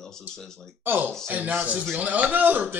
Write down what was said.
Also says like, Oh, and now since we on another thing.